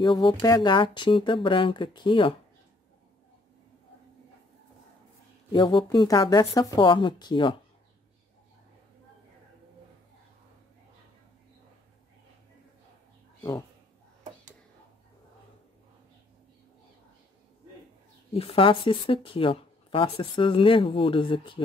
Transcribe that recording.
E eu vou pegar a tinta branca aqui, ó. E eu vou pintar dessa forma aqui, ó. Ó. E faço isso aqui, ó. Faço essas nervuras aqui,